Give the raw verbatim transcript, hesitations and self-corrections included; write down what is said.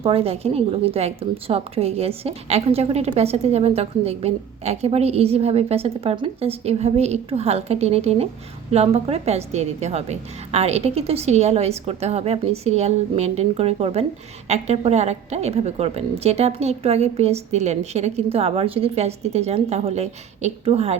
পরে দেখেন এগুলো কিন্তু একদম সফট হয়ে গেছে। এখন যখন এটা পেঁচাতে যাবেন তখন দেখবেন একেবারে ইজিভাবে পেঁচাতে পারবেন। জাস্ট এভাবে একটু হালকা টেনে টেনে লম্বা করে প্যাঁচ দিয়ে দিতে হবে। আর এটা কিন্তু সিরিয়াল ওয়াইজ করতে হবে, আপনি সিরিয়াল মেনটেন করে করবেন, একটার পরে আরেকটা এভাবে করবেন। যেটা আপনি একটু আগে পেঁয়াজ দিলেন সেটা কিন্তু আবার যদি পেঁয়াজ দিতে যান তাহলে একটু হার্ড।